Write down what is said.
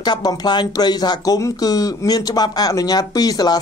កាប់បំផ្លាញព្រៃសហគមន៍គឺមានច្បាប់អនុញ្ញាតពីសាលា។